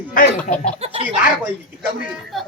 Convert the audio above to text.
ஏய், நீ வார கோயில் கம்முனு.